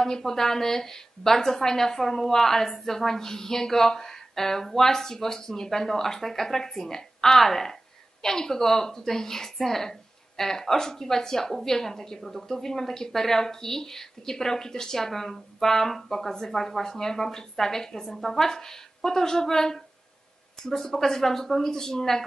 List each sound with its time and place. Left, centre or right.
0.0 s a woman's voice: centre
7.2 s a woman's voice: centre
12.4 s a woman's voice: centre
16.5 s speech: centre
16.8 s a woman's voice: centre